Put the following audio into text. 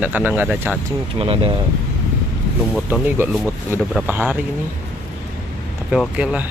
Nah, karena nggak ada cacing, cuman ada lumut nih, gua lumut udah berapa hari ini. Tapi oke lah.